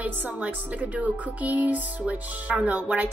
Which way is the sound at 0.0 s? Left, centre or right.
Right.